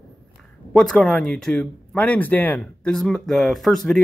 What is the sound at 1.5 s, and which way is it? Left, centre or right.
Speech, left.